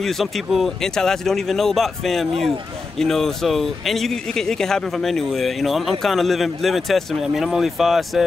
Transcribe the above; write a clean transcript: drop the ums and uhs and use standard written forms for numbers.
Some people in Tallahassee don't even know about FAMU, you know, so, and it can happen from anywhere. You know, I'm kind of living testament. I mean, I'm only 5'7".